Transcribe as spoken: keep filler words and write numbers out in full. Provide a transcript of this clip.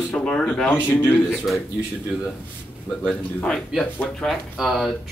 To learn about new You should do music. this, right? You should do the, let, let him do that. All right. Yeah. What track? Uh,